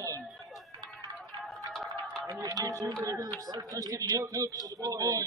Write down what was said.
And your Tune Rivers varsity head coach for the boys.